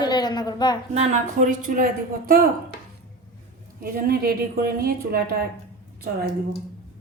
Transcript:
চুলায় রান্না করবা? না না, খড়ির চুলায় দিব তো, এই জন্য রেডি করে নিয়ে চুলাটা চড়াই দিব।